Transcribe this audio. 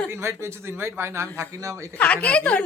Invite পেয়েছি তো, invite পাই না, আমি থাকি না এখানে। থাকেই তো।